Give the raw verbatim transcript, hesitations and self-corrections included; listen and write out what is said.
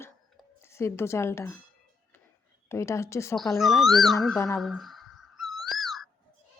সিদ্ধ চালটা। তো এটা হচ্ছে সকালবেলা যেদিন আমি বানাবো।